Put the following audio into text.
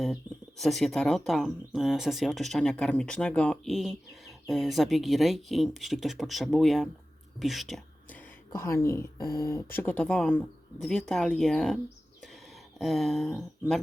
Sesję tarota, sesję oczyszczania karmicznego i zabiegi reiki. Jeśli ktoś potrzebuje, piszcie. Kochani, przygotowałam dwie talie.